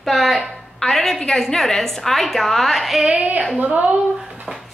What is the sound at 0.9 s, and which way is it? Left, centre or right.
Speech, centre.